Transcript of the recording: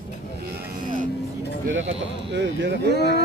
Бери.